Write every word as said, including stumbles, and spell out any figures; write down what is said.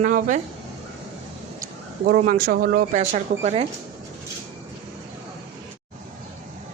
হবে। গরুর মাংস হলো প্রেশার কুকারে।